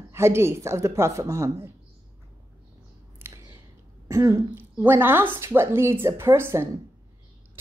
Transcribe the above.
Hadith of the Prophet Muhammad. When asked what leads a person